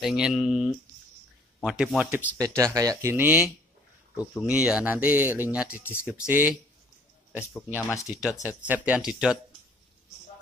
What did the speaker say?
Pengen modif-modif sepeda kayak gini, hubungi ya, nanti linknya di deskripsi, Facebooknya Mas Didot, Septian Didot.